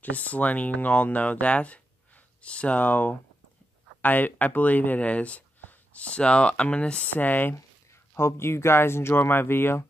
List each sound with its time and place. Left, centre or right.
0.0 s speech: left
7.2 s speech: left
8.1 s speech: left